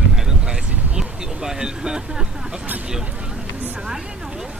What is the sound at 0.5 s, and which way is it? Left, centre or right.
Vehicle, centre.